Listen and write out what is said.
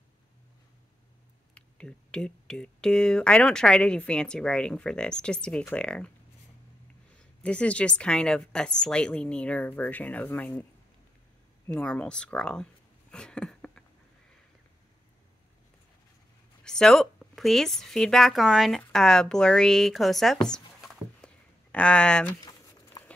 Do, do, do, do. I don't try to do fancy writing for this, just to be clear. This is just kind of a slightly neater version of my normal scrawl. So please feedback on blurry close-ups.